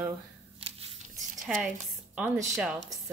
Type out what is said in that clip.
Tags on the shelf.